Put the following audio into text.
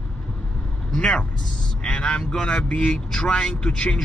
Nervous, and I'm gonna be trying to change.